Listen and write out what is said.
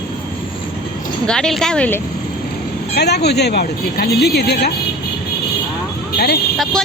गाडीला काय होईल? काय दाखवायचं आहे बावडे? ते खाली लीक येते का? काय रे? का कोण?